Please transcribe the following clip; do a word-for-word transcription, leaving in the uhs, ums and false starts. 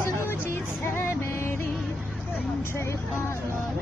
足迹才美丽，风吹花落。